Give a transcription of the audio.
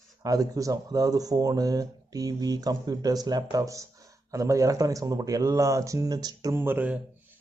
அதுக்கு யூஸ் ஆகும். அதாவது phone, TV, computers, laptops, அந்த மாதிரி எலக்ட்ரானிக்ஸ் சம்மந்தப்பட்ட எல்லா சின்ன ட்ரிம்மரு.